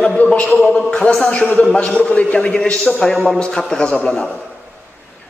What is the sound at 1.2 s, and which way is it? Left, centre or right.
A man's voice, left.